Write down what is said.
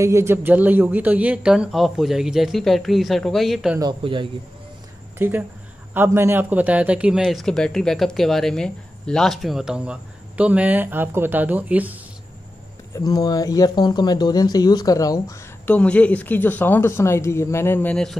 ये जब जल रही होगी तो ये टर्न ऑफ हो जाएगी, जैसे ही बैटरी रीसेट होगा ये टर्न ऑफ हो जाएगी, ठीक है। अब मैंने आपको बताया था कि मैं इसके बैटरी बैकअप के बारे में लास्ट में बताऊंगा, तो मैं आपको बता दूं इस ईयरफोन को मैं 2 दिन से यूज़ कर रहा हूँ, तो मुझे इसकी जो साउंड सुनाई दी, मैंने।